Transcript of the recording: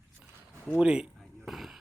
ഊരി.